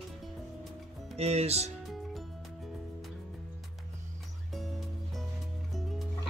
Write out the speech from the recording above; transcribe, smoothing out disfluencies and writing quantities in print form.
is